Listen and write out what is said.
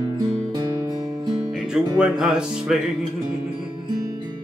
Angel, when I sleep.